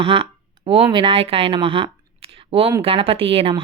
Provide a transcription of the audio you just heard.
ఓం వినాయకాయ నమః. ఓం గణపతియే నమః.